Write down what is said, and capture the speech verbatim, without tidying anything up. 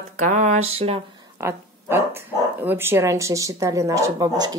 От кашля, от, от... Вообще раньше считали наши бабушки.